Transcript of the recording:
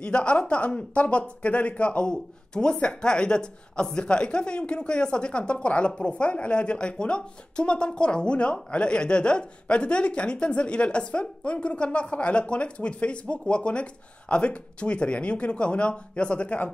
إذا أردت أن تربط كذلك أو توسع قاعدة أصدقائك فيمكنك يا صديقي أن تنقر على profile على هذه الأيقونة، ثم تنقر هنا على إعدادات، بعد ذلك يعني تنزل إلى الأسفل ويمكنك النقر على connect with Facebook و connect avec Twitter. يعني يمكنك هنا يا صديقي أن